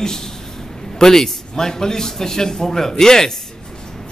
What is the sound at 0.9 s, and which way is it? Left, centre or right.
A man's voice, centre.